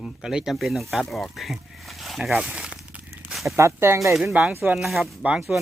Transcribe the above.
ก็เลยจำเป็นต้องตัดออก นะครับ ก็ตัดแต่งได้เป็นบางส่วนนะครับ บางส่วน